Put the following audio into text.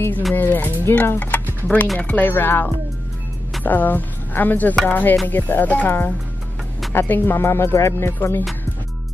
Season it and, you know, bring that flavor out. So I'ma just go ahead and get the other kind. I think my mama grabbing it for me.